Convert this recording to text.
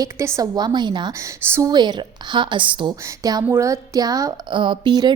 1 ते सव्वा महिना सुवेर हा असतो. त्यामुळं त्या पिरियड.